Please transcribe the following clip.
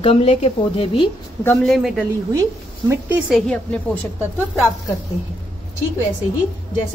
गमले के पौधे भी गमले में डली हुई मिट्टी से ही अपने पोषक तत्व प्राप्त करते हैं, ठीक वैसे ही जैसे।